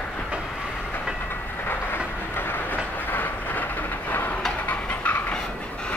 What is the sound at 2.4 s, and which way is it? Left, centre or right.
Train, left.